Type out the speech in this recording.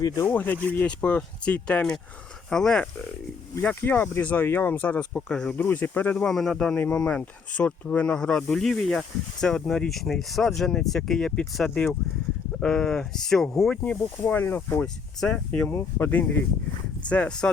Відеоглядів є по цій темі. Але як я обрізаю, я вам зараз покажу. Друзі, перед вами на даний момент сорт винограду Лівія. Це однорічний саджанець, який я підсадив сьогодні буквально. Ось, це йому один рік. Це